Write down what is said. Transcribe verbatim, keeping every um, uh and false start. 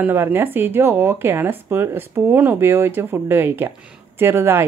എന്ന് പറഞ്ഞാൽ സിജോ ഓക്കെയാണ്, സ്പൂൺ ഉപയോഗിച്ച് ഫുഡ് കഴിക്കാം ചെറുതായി.